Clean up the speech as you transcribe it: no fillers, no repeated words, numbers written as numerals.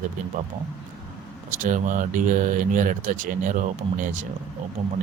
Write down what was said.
எப்படின்னு பார்ப்போம். First NVR எடுத்தாச்சு, என்விஆர் ஓப்பன் பண்ணியாச்சு. ஓப்பன் பண்ணி.